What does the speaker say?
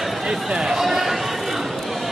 Taste test.